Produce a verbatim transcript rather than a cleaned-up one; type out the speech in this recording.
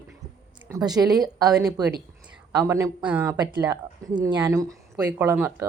പക്ഷേ അവന് പേടി. അവൻ പറഞ്ഞു പറ്റില്ല, ഞാനും പോയിക്കോളാം എന്ന് പറഞ്ഞിട്ട്.